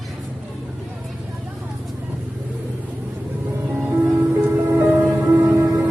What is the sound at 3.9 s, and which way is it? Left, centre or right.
Music, right.